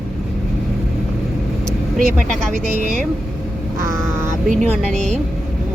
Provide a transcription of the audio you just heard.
പ്രിയപ്പെട്ട കവിതയെയും ബിനു അണ്ണനെയും.